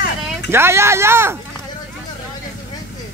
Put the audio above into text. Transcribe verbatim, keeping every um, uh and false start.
Ya, ya, ya.